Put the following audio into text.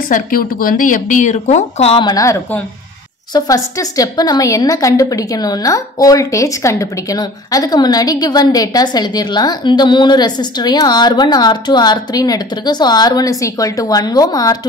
சர்க்கியூட்டுக்கு வந்து எப்படி இருக்கும்? காமனாக இருக்கும். So first step நம்ம என்ன கண்டுபிடிக்கணும்னா வோல்டேஜ் கண்டுபிடிக்கணும். அதுக்கு முன்னாடி கிவன் டேட்டாஸ் எழுதிடலாம். இந்த மூணு ரெசிஸ்டரையும் R1, R2, R3ன்னு எடுத்திருக்கு. So R1 is equal to 1 ohm, R2.